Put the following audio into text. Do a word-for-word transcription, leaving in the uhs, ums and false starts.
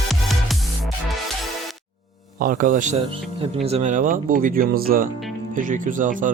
Arkadaşlar, hepinize merhaba. Bu videomuzda Peugeot iki yüz altı.